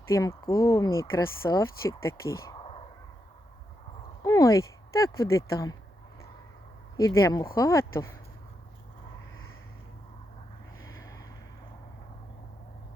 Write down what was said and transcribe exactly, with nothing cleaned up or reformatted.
Тимко, мій красавчик такий. Ой, та куди там? Ідемо в хату.